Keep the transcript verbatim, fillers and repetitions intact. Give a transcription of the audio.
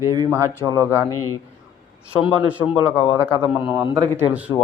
దేవి మహాత్మ్యంలో కానీ శుంభ నిశుంభుల వధ కథ మనం అందరికీ తెలుసు.